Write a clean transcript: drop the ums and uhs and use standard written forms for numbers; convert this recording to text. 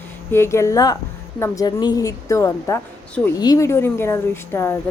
ಹೇಗೆಲ್ಲ ನಮ್ಮ ಜರ್ನಿ ಇತ್ತು ಅಂತ. ಸೊ ಈ ವಿಡಿಯೋ ನಿಮ್ಗೇನಾದರೂ ಇಷ್ಟ ಆದರೆ.